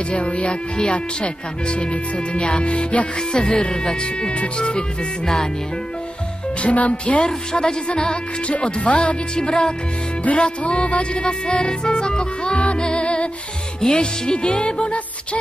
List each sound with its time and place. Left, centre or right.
0.1 s music: left
3.3 s music: left
4.7 s music: left
6.6 s speech: left
7.2 s music: left
7.9 s music: left
8.8 s speech: left
9.4 s music: left
10.2 s music: left
13.7 s music: left